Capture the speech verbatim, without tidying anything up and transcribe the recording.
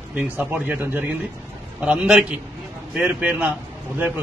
దీనికి సపోర్ట్ చేయడం జరిగింది. మరి అందరికీ పేరు పేరున హృదయపూర్వక.